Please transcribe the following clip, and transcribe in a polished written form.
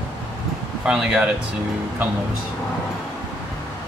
Finally got it to come loose.